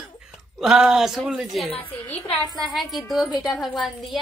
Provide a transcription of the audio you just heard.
हाँ, सुन लीजिए। माँ से यही प्रार्थना है कि दो बेटा भगवान दिया।